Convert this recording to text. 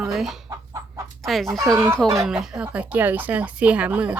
เอ้ย ใกล้สิครึ่งทงเลย เขาก็เกี่ยวอีกสัก 4-5 มื้อ